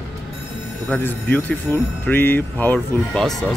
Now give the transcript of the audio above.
Look at these beautiful, three powerful buses.